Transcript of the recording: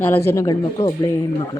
ನಾಲ್ಕು ಜನ ಗಂಡು ಮಕ್ಕಳು, ಒಬ್ಬಳೇ ಹೆಣ್ಮಗಳು.